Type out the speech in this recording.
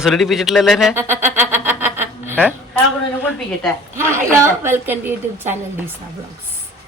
ഇടിപ്പിച്ചിട്ടില്ലല്ലേ എന്നെ? ഏ? കുളിപ്പിക്കട്ടെ. Hello, welcome to YouTube channel Deesa vlogs.